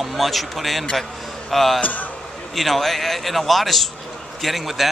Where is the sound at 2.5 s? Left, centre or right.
Centre.